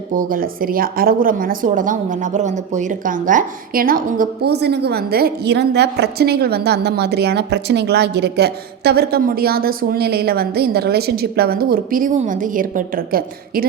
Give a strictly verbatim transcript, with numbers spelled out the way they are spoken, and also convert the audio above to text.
போகலை, சரியா? அறகுறை மனசோட தான் உங்கள் நபர் வந்து போயிருக்காங்க. ஏன்னா உங்கள் பர்சனுக்கு வந்து இருந்த பிரச்சனைகள் வந்து அந்த மாதிரியான பிரச்சனைகளாக இருக்குது. தவிர்க்க முடியாத சூழ்நிலையில் வந்து இந்த ரிலேஷன்ஷிப்பில் வந்து ஒரு பிரிவும் வந்து ஏற்பட்டிருக்கு.